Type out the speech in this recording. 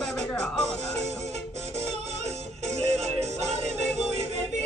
Baby girl, oh my God.